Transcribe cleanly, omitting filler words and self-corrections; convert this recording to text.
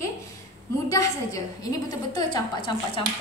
Okey, mudah saja. Ini betul-betul campak-campak-campak.